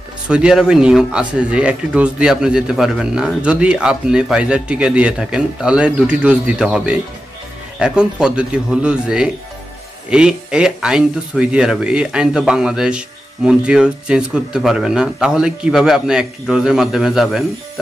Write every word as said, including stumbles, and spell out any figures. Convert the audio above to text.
Saudi আরবের নিয়ম আছে যে একটি ডোজ দিয়ে আপনি যেতে পারবেন না। যদি আপনি ফাইজার টিকা দিয়ে থাকেন তাহলে দুটি ডোজ দিতে হবে। এখন পদ্ধতি হলো যে এই এই আইন তো সৌদি আরবে, এই আইন তো বাংলাদেশ মন্ত্রীও চেঞ্জ করতে পারবে না। তাহলে কিভাবে আপনি একটি ডোজের মাধ্যমে যাবেন?